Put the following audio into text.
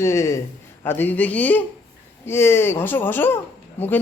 আর দিদি দেখি, ইয়ে ঘষো ঘষো মুখে।